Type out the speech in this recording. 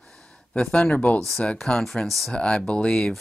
The Thunderbolts conference, I believe.